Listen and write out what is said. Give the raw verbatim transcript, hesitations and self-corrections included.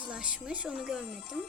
Ulaşmış, onu görmedim.